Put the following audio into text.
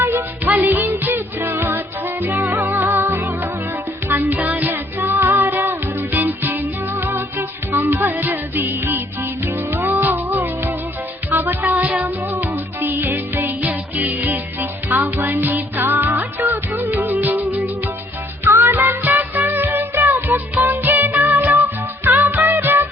ఫలించే ప్రార్థన. అందాల తార రుదించే నాకే అంబర వీధిలో అవతారమూర్తి యేసయ్య కీర్తి అవని దాటుతు. ఆనంద సంద్ర ముప్పొంగి నాలో అమర.